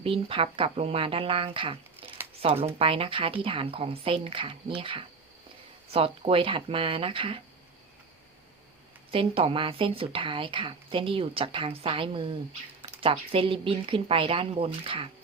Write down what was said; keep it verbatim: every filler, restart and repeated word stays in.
บินพับกลับลงมาด้านล่างค่ะ สอดลงไปนะคะที่ฐานของเส้นค่ะ นี่ค่ะ สอดกลวยถัดมานะคะ เส้นต่อมาเส้นสุดท้ายค่ะ เส้นที่อยู่จากทางซ้ายมือ จับเส้นริบบิ้นขึ้นไปด้านบนค่ะ